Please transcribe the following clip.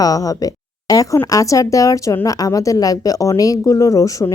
খাওয়া হবে। এখন আচার দেওয়ার জন্য আমাদের লাগবে অনেকগুলো রসুন।